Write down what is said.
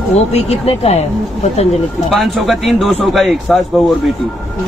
वो भी कितने का है पतंजलि का? 500 का 3, 200 का 1, सास बहू और बेटी।